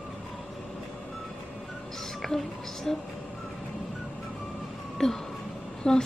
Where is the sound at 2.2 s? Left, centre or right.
Centre.